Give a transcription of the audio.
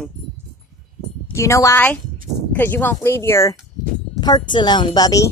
Do you know why? Because you won't leave your parts alone, Bubby.